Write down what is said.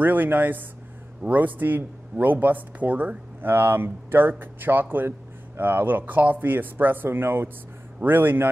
Really nice, roasty, robust porter. Dark chocolate, a little coffee, espresso notes. Really nice.